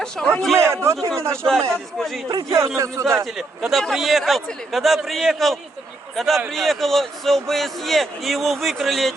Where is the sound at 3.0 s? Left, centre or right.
Right.